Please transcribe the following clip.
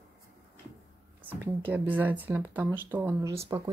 К спинке обязательно, потому что он уже спокойно.